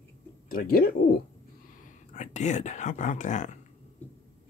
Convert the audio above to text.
Did I get it? Ooh, I did. How about that?